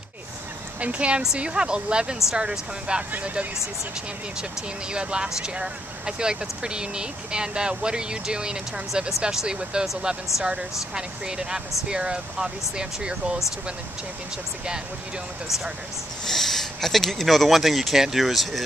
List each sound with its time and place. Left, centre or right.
0.7 s speech: right
3.1 s speech: right
4.9 s speech: centre
16.3 s speech: centre